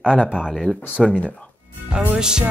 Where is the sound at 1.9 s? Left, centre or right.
Right.